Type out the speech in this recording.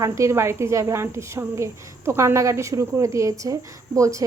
আন্টির বাড়িতে যাবে আন্টির সঙ্গে। তো কান্নাকাটি শুরু করে দিয়েছে, বলছে।